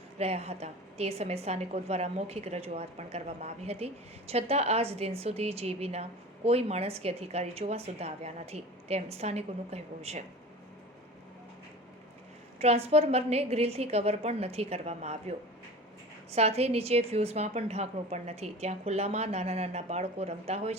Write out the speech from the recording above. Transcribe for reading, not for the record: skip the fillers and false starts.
રહ્યા હતા. તે સમયે સ્થાનિકો દ્વારા મૌખિક રજૂઆત પણ કરવામાં આવી હતી, છતાં આજ દિન સુધી જીઈબીના કોઈ માણસ કે અધિકારી જોવા સુદ્ધા આવ્યા નથી તેમ સ્થાનિકોનું કહેવું છે. ટ્રાન્સફોર્મરને ગ્રીલથી કવર પણ નથી કરવામાં આવ્યો, સાથે નીચે ફ્યુઝમાં પણ ઢાંકણું પણ નથી. ત્યાં ખુલ્લામાં નાના નાના બાળકો રમતા હોય.